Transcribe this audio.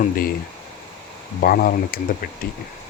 నుండి బాణాలను కింద పెట్టి.